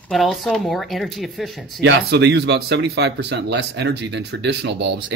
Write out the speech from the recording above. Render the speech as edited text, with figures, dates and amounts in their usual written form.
But also more energy efficient. See that? Yeah, so they use about 75% less energy than traditional bulbs.